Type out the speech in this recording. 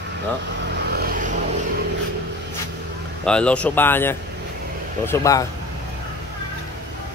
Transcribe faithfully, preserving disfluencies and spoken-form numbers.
Đó. Rồi lô số ba nha. Lô số ba.